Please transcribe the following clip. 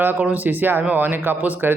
कडून CCI हमीभावाने कापूस खरेदी.